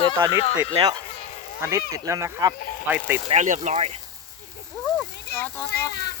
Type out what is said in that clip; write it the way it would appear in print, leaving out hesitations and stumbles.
ตอนนี้ติดแล้ว ตอนนี้ติดแล้วนะครับ ไฟติดแล้วเรียบร้อย ต่อต่อต่อ